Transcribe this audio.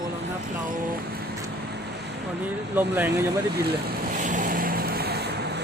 เราครับเรา ตอนนี้ลมแรงยังไม่ได้บินเลย